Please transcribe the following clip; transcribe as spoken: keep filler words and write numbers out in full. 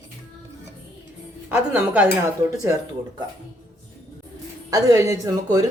അത് നമുക്ക് അതിനകത്തോട്ട് ചേർത്ത് കൊടുക്കാം. അത് കഴിഞ്ഞിട്ട് നമുക്കൊരു